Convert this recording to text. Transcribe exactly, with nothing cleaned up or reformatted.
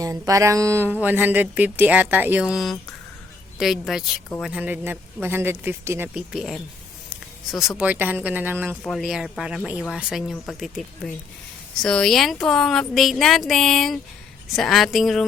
Yan, parang one hundred fifty ata yung third batch ko, one hundred na, one hundred fifty na P P M. So, suportahan ko na lang ng foliar para maiwasan yung pagtitip burn. So, yan po ang update natin sa ating room.